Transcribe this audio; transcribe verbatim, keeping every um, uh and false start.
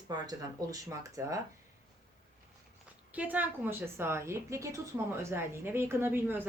Parçadan oluşmakta. Keten kumaşa sahip, leke tutmama özelliğine ve yıkanabilme özelliğine.